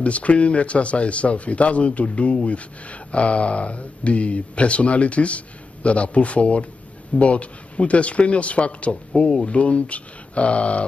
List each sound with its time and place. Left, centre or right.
0.0 s speech: left